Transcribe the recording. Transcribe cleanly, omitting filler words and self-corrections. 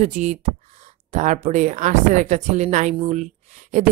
বিশ্বজিৎ, তারপরে আর্টসের একটা ছেলে নাইমুল, এদের।